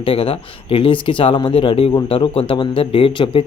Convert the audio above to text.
కదా, రిలీజ్కి చాలామంది రెడీగా ఉంటారు. కొంతమంది డేట్ చెప్పి.